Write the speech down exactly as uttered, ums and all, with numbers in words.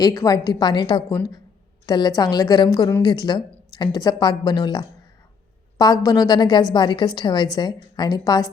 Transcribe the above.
एक वाटी पाणी टाकून त्याला चांगलं गरम करून घेतलं आणि त्याचा पाक बनवला. पाक बनवताना गॅस बारीकच ठेवायचा आहे आणि पाच.